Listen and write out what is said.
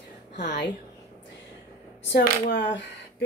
Hi. So,